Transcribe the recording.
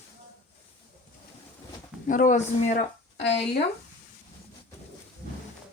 Розмір L.